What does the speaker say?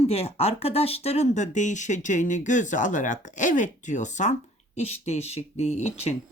De arkadaşların da değişeceğini göze alarak evet diyorsan iş değişikliği için.